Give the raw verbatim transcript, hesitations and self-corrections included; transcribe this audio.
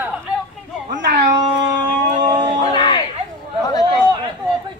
Hôm nào.